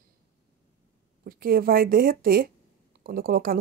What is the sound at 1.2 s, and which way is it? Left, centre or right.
Speech, right.